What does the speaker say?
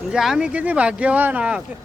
म्हणजे आम्ही किती भाग्यवान आहात.